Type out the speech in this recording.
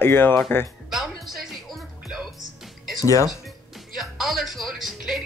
Ik ben wakker. Waarom je nog steeds in je onderbroek loopt, is omdat je nu je allervrolijkste kleding.